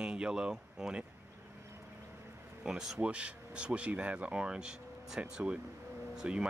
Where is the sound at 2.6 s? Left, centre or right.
Centre.